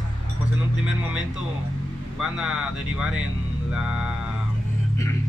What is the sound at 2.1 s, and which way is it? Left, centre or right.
Speech, centre.